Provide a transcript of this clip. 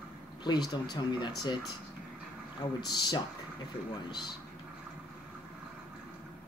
Please don't tell me that's it. I would suck if it was.